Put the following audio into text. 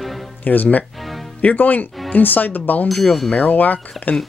Here's You're going inside the boundary of Marowak, and...